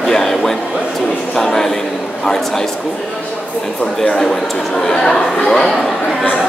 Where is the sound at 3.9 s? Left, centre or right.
Centre.